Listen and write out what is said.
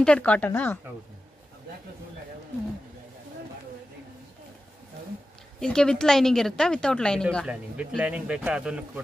Printed ಕಾಟನಾ? ಹೌದು. ಇದಕ್ಕೆ with lining ಇರುತ್ತಾ, without lining? Lining, with lining ಬೇಕಾ ಅದನ್ನು.